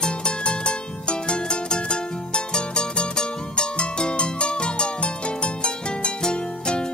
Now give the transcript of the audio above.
(no speech)